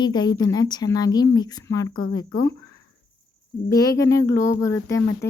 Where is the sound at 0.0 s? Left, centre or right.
Centre.